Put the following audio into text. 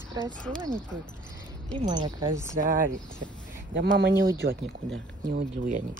Красунь тут. И моя красавица. Да мама не уйдет никуда. Не уйду я никуда.